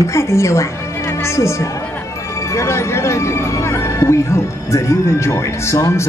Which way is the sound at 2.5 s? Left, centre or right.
Left.